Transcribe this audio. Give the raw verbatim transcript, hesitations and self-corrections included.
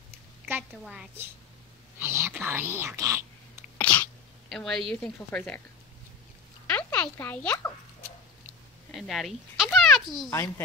Got to watch. My Little Pony, okay. Okay. And what are you thankful for, Zach? I'm thankful for you. And Daddy? And Daddy. I'm